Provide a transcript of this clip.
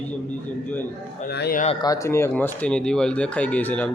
Museum જોઈને. અને અહીંયા આ કાચની એક મસ્તીની દિવાલ દેખાઈ ગઈ છે. આમ.